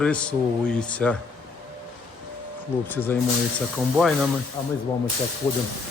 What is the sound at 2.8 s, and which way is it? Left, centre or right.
A man's voice, centre.